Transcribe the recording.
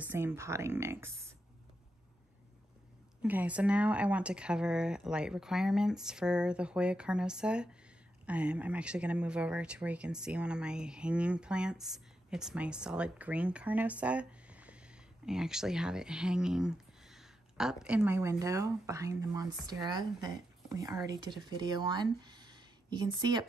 Same potting mix. Okay, so now I want to cover light requirements for the Hoya Carnosa. I'm actually going to move over to where you can see one of my hanging plants. It's my solid green Carnosa. I actually have it hanging up in my window behind the Monstera that we already did a video on. You can see up